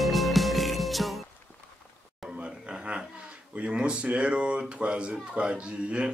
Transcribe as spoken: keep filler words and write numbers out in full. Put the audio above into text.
Aha uyu munsi rero twaze twagiye.